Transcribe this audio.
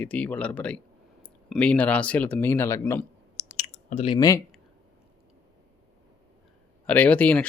தேதி வளர்பிறை, மீன ராசி அல்லது மீன லக்னம். அதுலேயுமே ரேவதி.